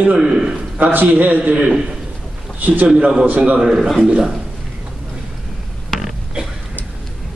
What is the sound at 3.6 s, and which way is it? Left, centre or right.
Speech, centre.